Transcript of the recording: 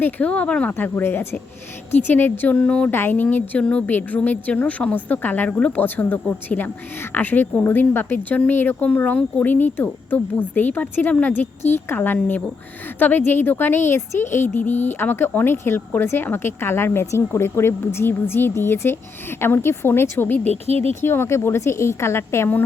দেখেও আবার মাথা ঘুরে গেছে। কিচেনের জন্য, ডাইনিংয়ের জন্য, বেডরুমের জন্য সমস্ত কালারগুলো পছন্দ করছিলাম। আসলে কোনো দিন বাপের জন্মে এরকম রং করিনি তো বুঝতেই পারছিলাম না যে কী কালার নেব। তবে যেই দোকানে এসছি এই দিদি আমাকে অনেক হেল্প করেছে, আমাকে কালার ম্যাচিং করে করে বুঝিয়ে বুঝিয়ে দিয়েছে। এমনকি ফোনে ছবি দেখিয়ে দেখিয়েও আমাকে বলেছে এই কালারটা এমন।